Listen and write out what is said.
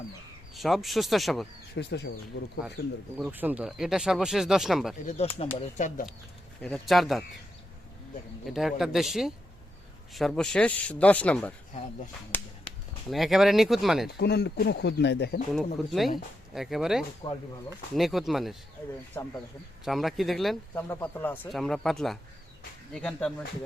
সব সুস্থ সবল। সুস্থ সবল গরু, খুব সুন্দর গরু। গরু সুন্দর। এটা সর্বশেষ 10 নাম্বার। এটা 10 নাম্বার, এটা 4 দাঁত। এটা 4 দাঁত। দেখেন। এটা একটা দেশি, সর্বশেষ 10 নাম্বার। হ্যাঁ, 10 নাম্বার দেখেন। মানে একেবারে নিখুঁত মানের। কোনো কোনো খুঁত নাই দেখেন। কোনো খুঁত নেই, একেবারে কোয়ালিটি ভালো। নিখুঁত মানের। এই দেখেন চামড়া দেখেন। চামড়া কি দেখলেন? চামড়া পাতলা আছে। চামড়া পাতলা। যেখানে টানবেন সেখানে।